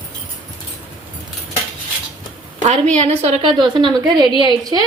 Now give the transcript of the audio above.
அருமையான சொரக்காய் தோசை நமக்கு ரெடி ஆயிடுச்சு.